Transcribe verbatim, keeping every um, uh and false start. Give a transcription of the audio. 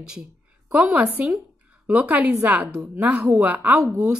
Como assim? Localizado na Rua Augusta.